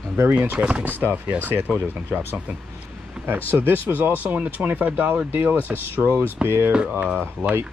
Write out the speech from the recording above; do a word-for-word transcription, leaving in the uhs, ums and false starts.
Very interesting stuff. Yeah, see, I told you I was gonna drop something. All right, so this was also in the twenty-five dollar deal. It's a Stroh's Beer uh, Light.